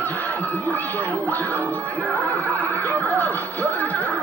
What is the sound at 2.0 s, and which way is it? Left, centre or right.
Music, left.